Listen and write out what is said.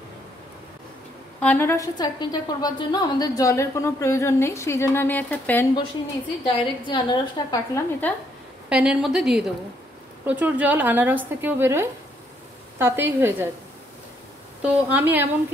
আনারসের চাটনিটা করবার জন্য আমাদের জলের কোনো প্রয়োজন নেই, সেই জন্য আমি একটা প্যান বসিয়ে নিয়েছি। ডাইরেক্ট যে আনারসটা কাটলাম এটা প্যানের মধ্যে দিয়ে দেবো। প্রচুর জল আনারস থেকেও বেরোয়, তাতেই হয়ে যায়। তো আমি এমন